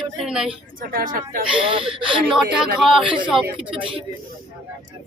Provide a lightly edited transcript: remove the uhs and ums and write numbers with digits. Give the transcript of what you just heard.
নাই, 9টা ঘর সব কিছু দিয়ে।